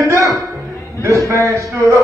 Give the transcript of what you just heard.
Do. This man stood up.